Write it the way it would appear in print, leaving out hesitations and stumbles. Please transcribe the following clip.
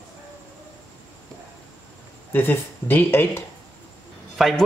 This is D8. 5